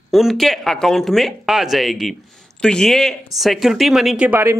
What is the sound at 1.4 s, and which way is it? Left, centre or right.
Speech, centre.